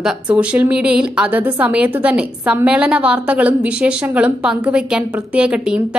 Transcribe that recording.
Social മീഡിയയിൽ അതത് സമയത്തു തന്നെ സമ്മേളന വാർത്തകളും വിശേഷങ്ങളും പങ്കുവയ്ക്കാൻ പ്രത്യേക ടീം.